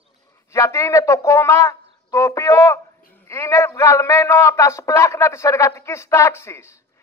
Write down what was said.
Γιατί είναι το κόμμα το οποίο είναι βγαλμένο από τα σπλάχνα της εργατικής τάξης.